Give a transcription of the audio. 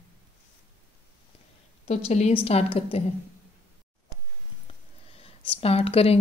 तो चलिए स्टार्ट करते हैं। स्टार्ट करेंगे।